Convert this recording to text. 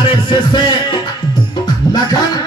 शिष्य Lakhan.